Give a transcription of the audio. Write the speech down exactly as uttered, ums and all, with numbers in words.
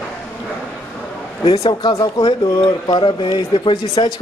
Esse é o casal corredor, parabéns. Depois de sete